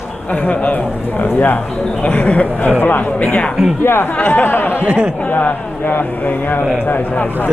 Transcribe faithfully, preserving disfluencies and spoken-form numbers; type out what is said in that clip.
เออ เออ yeah ฝรั่ง เป็นอย่าง yeah yeah yeah อะไรเงี้ยใช่ใช่ใช่